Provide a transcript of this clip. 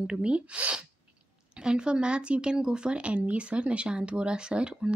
To me. And for maths you can go for NV sir, Nishant Vora sir.